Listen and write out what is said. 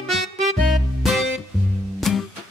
(no speech)